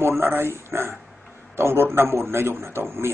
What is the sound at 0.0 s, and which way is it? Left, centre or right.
Speech, right.